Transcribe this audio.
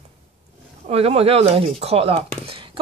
喂，咁我而家有兩條 cord 啦。